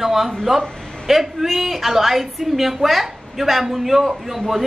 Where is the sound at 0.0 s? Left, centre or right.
Centre.